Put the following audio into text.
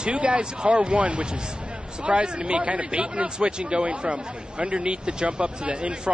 Two guys, car one, which is surprising to me, kind of baiting and switching, going from underneath the jump up to the in front.